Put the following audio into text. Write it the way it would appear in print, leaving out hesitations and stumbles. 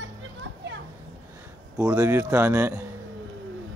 Burada bir tane.